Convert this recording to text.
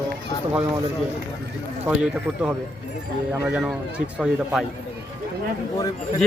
সুস্থভাবে আমাদেরকে সহযোগিতা করতে হবে যে আমরা যেন ঠিক সহযোগিতা পাই।